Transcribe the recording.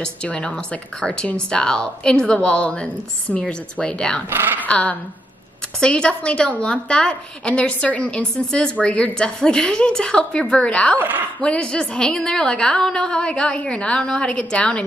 Just doing almost like a cartoon style into the wall and then smears its way down. So you definitely don't want that. And there's certain instances where you're definitely gonna need to help your bird out when it's just hanging there like, I don't know how I got here and I don't know how to get down. And